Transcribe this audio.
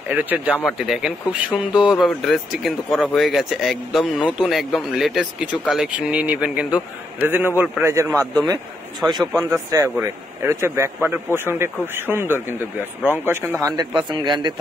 এটা হচ্ছে জামাটি দেখেন, খুব সুন্দরভাবে ড্রেসটি কিন্তু করা হয়ে গেছে, একদম নতুন একদম লেটেস্ট কিছু কালেকশন নিয়ে নেবেন কিন্তু রিজনেবল প্রাইজের মাধ্যমে 650 টাকা করে। এটা হচ্ছে ব্যাক পার্টের পোর্শনটি খুব সুন্দর কিন্তু ভিউয়ার্স, রং কস কিন্তু 100% গ্যারান্টি।